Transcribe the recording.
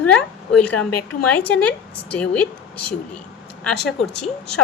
বন্ধুরা, welcome back to my channel stay with Shiuli. আশা করছি।